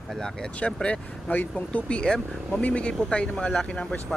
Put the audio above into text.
Kalaki. At syempre, ngayon pong 2 PM, mamimigay po tayo ng mga lucky numbers.